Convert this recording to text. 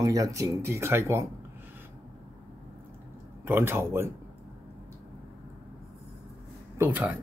一下井地开光，短草纹，斗彩。